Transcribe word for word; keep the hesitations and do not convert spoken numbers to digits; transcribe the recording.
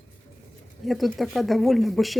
Я тут така довольна, бо ще.